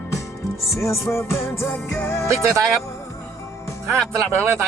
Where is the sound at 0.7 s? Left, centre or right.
Left.